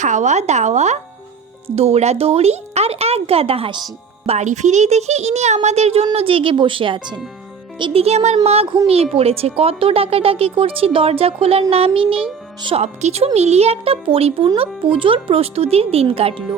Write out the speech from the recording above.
খাওয়া দাওয়া, দৌড়াদৌড়ি আর এক গাদা হাসি। বাড়ি ফিরেই দেখি ইনি আমাদের জন্য জেগে বসে আছেন। এদিকে আমার মা ঘুমিয়ে পড়েছে, কত ডাকাডাকি করছি, দরজা খোলার নামই নেই। সব কিছু মিলিয়ে একটা পরিপূর্ণ পুজোর প্রস্তুতির দিন কাটলো।